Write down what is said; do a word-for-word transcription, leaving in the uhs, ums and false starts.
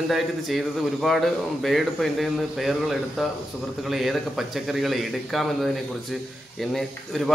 ആയിട്ട് ഇത് ചെയ്തത് ഒരുപാട് ബേഡ് ഇപ്പോൾ എന്റെ നിന്ന് പെയറുകൾ എടുത്ത സുഹൃത്തുക്കളെ ഏതൊക്കെ പച്ചക്കറികൾ എടുക്കാമെന്നതിനെക്കുറിച്ച് എന്നെ ഒരുപാട്.